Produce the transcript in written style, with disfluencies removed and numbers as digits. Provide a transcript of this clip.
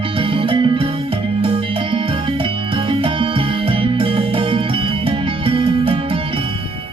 (no speech)